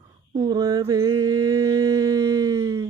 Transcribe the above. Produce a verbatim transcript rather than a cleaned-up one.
ഉറവേ.